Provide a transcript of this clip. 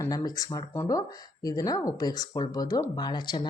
ಅನ್ನ ಮಿಕ್ಸ್ ಮಾಡಿಕೊಂಡು ಇದನ್ನು ಉಪಯೋಗಿಸ್ಕೊಳ್ಬೋದು. ಭಾಳ ಚೆನ್ನಾಗಿ.